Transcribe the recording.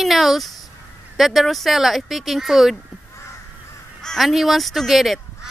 He knows that the Rosella is picking food and he wants to get it.